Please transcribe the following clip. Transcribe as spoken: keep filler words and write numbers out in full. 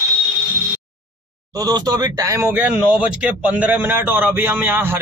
तो दोस्तों अभी टाइम हो गया नौ बज के पंद्रह मिनट और अभी हम यहाँ।